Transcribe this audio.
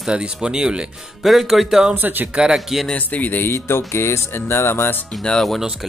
Está disponible. Pero el que ahorita vamos a checar aquí en este videíto, que es nada más y nada menos que